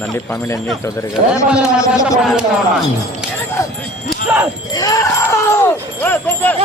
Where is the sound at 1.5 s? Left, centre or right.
Centre.